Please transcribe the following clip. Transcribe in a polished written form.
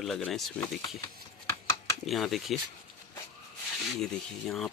लग रहे हैं इसमें। देखिए यहाँ देखिए, ये देखिए यहाँ।